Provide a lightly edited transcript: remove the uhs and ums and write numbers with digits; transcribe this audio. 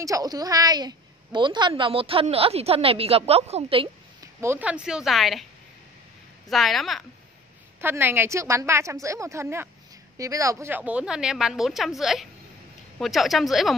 Chậu thứ hai 4 thân và một thân nữa thì thân này bị gập gốc không tính. 4 thân siêu dài này. Dài lắm ạ. Thân này ngày trước bán 350 một thân đấy ạ. Thì bây giờ chậu 4 thân thì em bán 450. Một chậu 150 và.